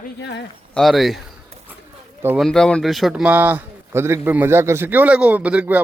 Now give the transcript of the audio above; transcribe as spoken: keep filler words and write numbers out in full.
અરે, તો વનરાવન રિસોર્ટમાં ભદ્રિકભાઈ મજા કરશે. કેવું લાગ્યું, ભદ્રિકભાઈ?